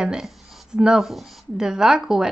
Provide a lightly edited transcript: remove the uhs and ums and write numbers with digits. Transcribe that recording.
Znowu dwa kółeczka.